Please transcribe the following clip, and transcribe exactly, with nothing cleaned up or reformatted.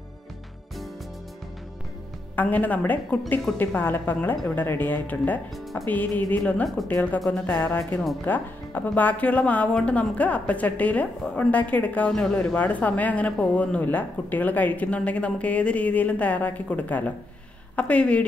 അങ്ങനെ നമ്മുടെ കുട്ടി കുട്ടി പാലപ്പങ്ങൾ ഇവിടെ റെഡിയായിട്ടുണ്ട്. അപ്പോൾ ഈ രീതിയിലൊന്ന് കുട്ടികൾക്കൊക്കെ ഒന്ന് തയ്യാറാക്കി നോക്കുക. അപ്പോൾ ബാക്കിയുള്ള മാവ് കൊണ്ട് നമുക്ക് അപ്പച്ചട്ടിയിൽ ഉണ്ടാക്കിയെടുക്കാവുന്നേ ഉള്ളൂ. ഒരുപാട് സമയം അങ്ങനെ പോകുമൊന്നുമില്ല. കുട്ടികൾ കഴിക്കുന്നുണ്ടെങ്കിൽ നമുക്ക് ഏത് രീതിയിലും തയ്യാറാക്കി കൊടുക്കാമല്ലോ. അപ്പോൾ ഈ വീഡിയോ